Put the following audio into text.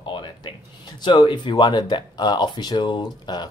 All that thing. So if you want the official